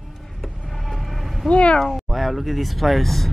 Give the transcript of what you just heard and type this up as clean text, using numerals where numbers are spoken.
Wow, look at this place.